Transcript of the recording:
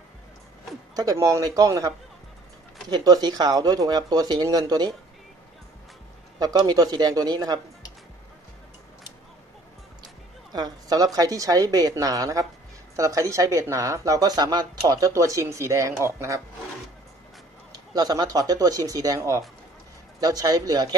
ถ้าเกิดมองในกล้องนะครับ เห็นตัวสีขาวด้วยถูกไหมครับตัวสีเงินตัวนี้ แล้วก็มีตัวสีแดงตัวนี้นะครับ สำหรับใครที่ใช้เบสหนานะครับสำหรับใครที่ใช้เบสหนาเราก็สามารถถอดเจ้าตัวชิมสีแดงออกนะครับ เราสามารถถอดเจ้าตัวชิมสีแดงออก แล้วใช้เหลือแค่